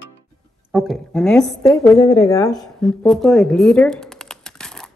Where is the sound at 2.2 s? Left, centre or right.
Centre.